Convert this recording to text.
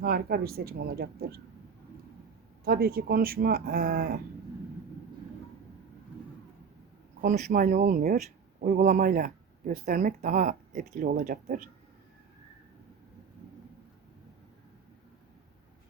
Harika bir seçim olacaktır. Tabii ki konuşmayla olmuyor. Uygulamayla göstermek daha etkili olacaktır.